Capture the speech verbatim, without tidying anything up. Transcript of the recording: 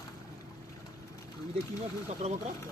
এইটা কি মাছ? কাঁকড়া বাকড়া।